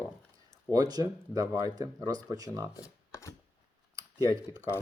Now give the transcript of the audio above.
Отже, давайте розпочинати. 5 підказок.